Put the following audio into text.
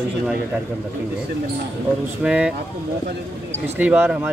सुनवाई का कार्यक्रम रखेंगे और उसमें पिछली बार हमारे।